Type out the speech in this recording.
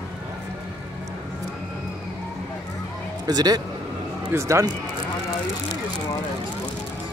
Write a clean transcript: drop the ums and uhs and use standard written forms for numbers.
Is it it? Is it done? Oh no, usually there's a lot of explosions.